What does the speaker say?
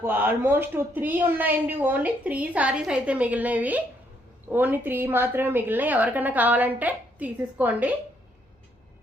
Almost 3 ఉన్నాయండి. Only 3 saris అయితే మిగిలినవి. ఓన్లీ 3 మాత్రమే మిగిలినాయి. ఎవరికైనా కావాలంటే తీసేసుకోండి.